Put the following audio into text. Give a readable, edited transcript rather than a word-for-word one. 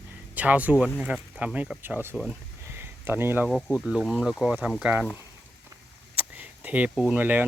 ชาวสวนนะครับทำให้กับชาวสวน ตอนนี้เราก็ขุดหลุมแล้วก็ทำการ เทปูนไว้แล้ว